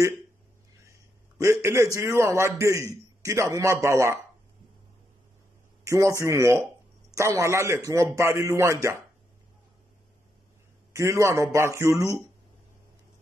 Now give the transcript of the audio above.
Pé eléyìí tí Rilwan wá dé yìí, kí dààmú má bá wa, kí wọ́n fi wọ́n káwọn alálẹ̀ kí wọ́n bá Rilwan jà, kí Rilwan ọba Akíolú.